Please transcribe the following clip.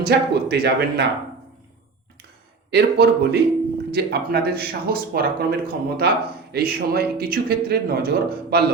ঝাট করতে যাবেন না। এরপর বলি যে আপনাদের সাহস পরাক্রমের ক্ষমতা এই সময় কিছু ক্ষেত্রে নজর বা।